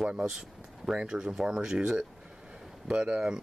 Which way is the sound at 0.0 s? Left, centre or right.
Centre.